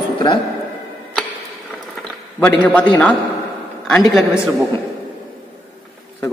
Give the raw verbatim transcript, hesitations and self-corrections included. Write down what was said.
சுற்றுறேன். But இங்கே பார்த்தீங்கன்னா anti clock வைஸில் போகும்.